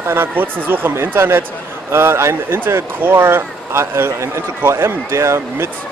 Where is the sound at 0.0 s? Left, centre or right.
Right.